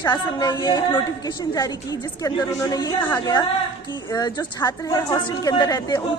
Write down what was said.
शासन ने ये एक नोटिफिकेशन जारी की जिसके अंदर उन्होंने ये कहा गया कि जो छात्र है हॉस्टल के अंदर रहते हैं।